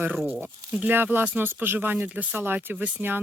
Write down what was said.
Перо для власного споживання, для салатів весняних.